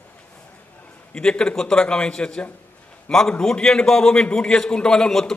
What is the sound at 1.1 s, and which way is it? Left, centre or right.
A man's voice, centre.